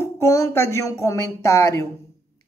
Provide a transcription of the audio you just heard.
Por conta de um comentário.